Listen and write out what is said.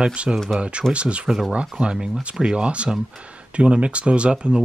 Types of choices for the rock climbing. That's pretty awesome. Do you want to mix those up in the